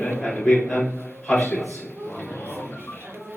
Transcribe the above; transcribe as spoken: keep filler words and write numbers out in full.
Əhl-i Beytlə haşr etsin.